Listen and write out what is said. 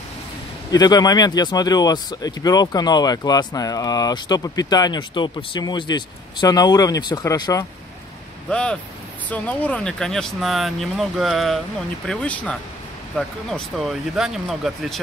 И такой момент, я смотрю, у вас экипировка новая, классная. Что по питанию, что по всему здесь? Все на уровне, все хорошо? Да, все на уровне, конечно, немного, ну, непривычно. Так, ну, что еда немного отличается.